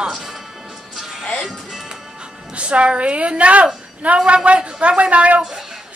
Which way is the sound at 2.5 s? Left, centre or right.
Right.